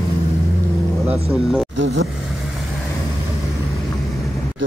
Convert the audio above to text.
Voilà, c'est le.